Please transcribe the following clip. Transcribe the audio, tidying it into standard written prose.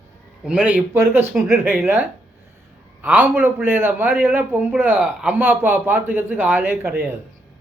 உண்மையிலே இப்போ இருக்க சூழ்நிலையில் ஆம்பளை பிள்ளைகள மாதிரியெல்லாம் பொம்பளை அம்மா அப்பா பார்த்துக்கிறதுக்கு ஆளே கிடையாது.